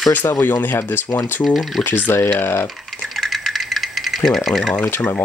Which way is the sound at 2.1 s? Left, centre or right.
Left.